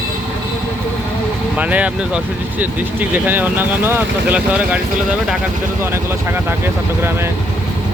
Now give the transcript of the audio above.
মানে আপনি যশোর ডিস্ট্রিক্ট যেখানে হন না কেন আপনার জেলা শহরে গাড়ি চলে যাবে। ঢাকার ভিতরে তো অনেকগুলো শাখা থাকে, চট্টগ্রামে।